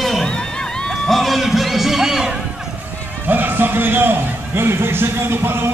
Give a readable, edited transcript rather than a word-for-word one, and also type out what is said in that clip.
Alô, Oliveira Júnior. Olha só que legal. Ele vem chegando para o